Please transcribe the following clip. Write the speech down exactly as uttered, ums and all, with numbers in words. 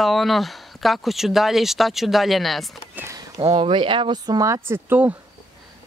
Ono, kako ću dalje i šta ću dalje, ne znam. Ovaj, evo su mace tu.